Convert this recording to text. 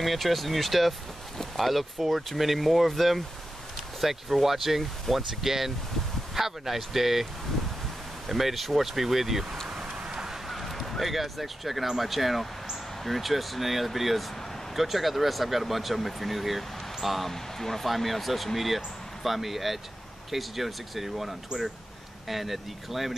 Me interested in your stuff. I look forward to many more of them. Thank you for watching once again. Have a nice day, and may the Schwartz be with you. Hey guys, thanks for checking out my channel. If you're interested in any other videos, go check out the rest. I've got a bunch of them if you're new here. If you want to find me on social media, find me at CaseyJones681 on Twitter and at the Calamity.